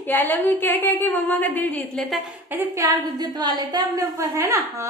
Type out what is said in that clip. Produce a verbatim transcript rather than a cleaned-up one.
I love you कह कह के मम्मा का दिल जीत लेता है, ऐसे प्यार जतवा लेता है अपने ऊपर, है ना। हाँ।